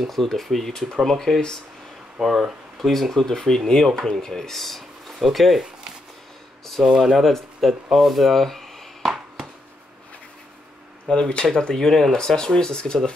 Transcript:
Include the free YouTube promo case, or please include the free neoprene case. Okay, so now that we checked out the unit and accessories, let's get to the